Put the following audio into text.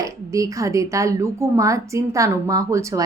દેખા દેતા લોકોમાં ચિંતાનો માહોલ છવાયો.